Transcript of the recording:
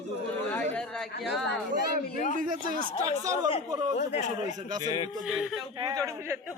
Building এর যে structure ওর উপরে বসে রয়েছে গাছের ভিতর।